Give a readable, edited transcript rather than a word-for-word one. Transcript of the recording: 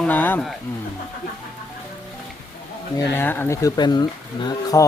น้ำ นี่นะฮะ อันนี้คือเป็นนะคอ